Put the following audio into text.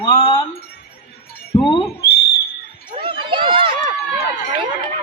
1, 2.